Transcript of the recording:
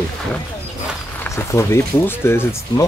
Ja. Der VW-Bus, der ist jetzt noch.